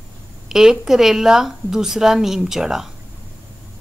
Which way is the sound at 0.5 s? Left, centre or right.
Centre.